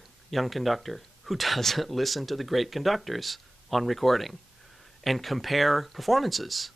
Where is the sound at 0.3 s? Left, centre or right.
Centre.